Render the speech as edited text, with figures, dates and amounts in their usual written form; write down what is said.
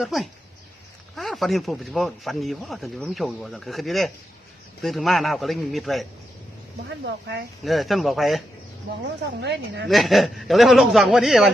ไหม ฝันเห็นผู้สิบ่ฝันดีบ่ ซั่นสิบ่มีโชคอยู่บ่ ซั่นคือดีเด้ ตื่นขึ้นมานะครับ ก็เลยนิมิตไว้ บ่ทันบอกไผ เออ ท่านบอกไผ บอกลงช่องเลยนี่นะ เนี่ย ก็เลยมาลงช่องว่าดีว่า